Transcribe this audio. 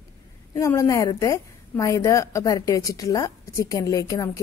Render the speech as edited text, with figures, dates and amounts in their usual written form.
ഇനി നമ്മൾ നേരത്തെ മൈദ പുരട്ടി വെച്ചിട്ടുള്ള ചിക്കനിലേക്ക് നമുക്ക്